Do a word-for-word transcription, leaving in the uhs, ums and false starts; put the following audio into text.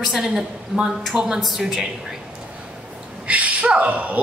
Percent in the month, twelve months through January. So.